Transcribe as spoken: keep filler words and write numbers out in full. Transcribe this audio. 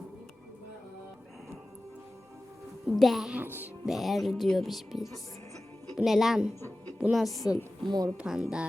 Bear. Bear diyor bir birisi. Bu ne lan? Bu nasıl mor panda?